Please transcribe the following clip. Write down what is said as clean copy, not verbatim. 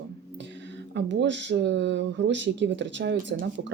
Або ж гроші, які витрачаються на покращення.